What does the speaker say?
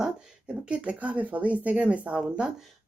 Ve Buketle Kahve Falı Instagram hesabından.